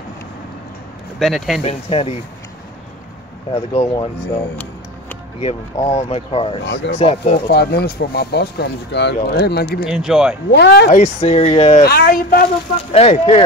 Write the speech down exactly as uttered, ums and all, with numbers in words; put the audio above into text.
Benintendi. Benintendi. Yeah, the gold one. So he gave him all of my cards. I got about four or five minutes before my bus comes, guys. Yo. Hey, man, give me. Enjoy. What? Are you serious? Are you motherfucking? Hey, here.